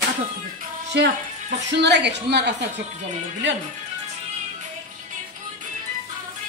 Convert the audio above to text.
At at kızım. Şey yap. Bak şunlara geç. Bunlar asal çok güzel olur biliyor musun?